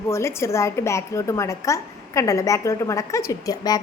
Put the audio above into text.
പോലെ ചെറുതായിട്ട് ബാക്കിലോട്ട് മടക്കുക. കണ്ടല്ലോ, ബാക്കിലോട്ട് മടക്കുക, ചുറ്റുക. ബാക്ക്.